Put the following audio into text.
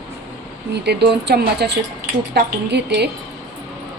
मी ते 2 चम्मच असे तूप टाकून घेते.